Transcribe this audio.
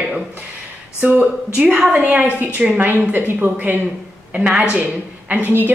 So do you have an AI future in mind that people can imagine? And can you give